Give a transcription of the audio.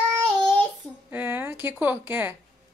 É esse. É, que cor que é?